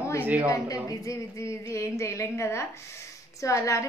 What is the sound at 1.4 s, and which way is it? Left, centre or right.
A woman's voice, left.